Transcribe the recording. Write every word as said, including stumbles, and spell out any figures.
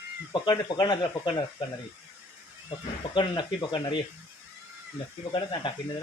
पकड, पकडणार तुला, पकडणार, पकडणार ये. पक- पकड, नक्की पकडणार ये. नक्की पकडणार ना, टाकीन.